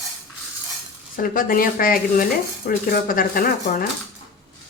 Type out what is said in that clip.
ಸ್ವಲ್ಪ ಧನಿಯಾ ಫ್ರೈ ಆಗಿದ್ಮೇಲೆ ಉಳುಕಿರೋ ಪದಾರ್ಥನ ಹಾಕೋಣ.